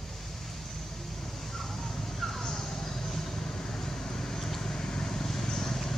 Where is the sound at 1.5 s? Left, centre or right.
Centre.